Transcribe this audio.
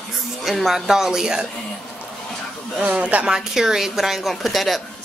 And my dolly up. Got my Keurig, but I ain't gonna put that up.